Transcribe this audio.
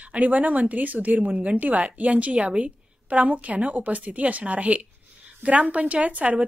आणि वनमंत्री सुधीर मुनगंटीवार यांची यावेळी प्रामुख्यानं उपस्थिती असणार आहे. ग्रामपंचायत.